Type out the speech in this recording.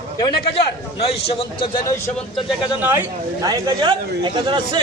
কেমন 1000 950, 950, 1000 নয়, 1000, 1000 আছে।